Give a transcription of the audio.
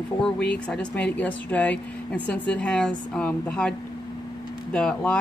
4 weeks. I just made it yesterday, and since it has the lye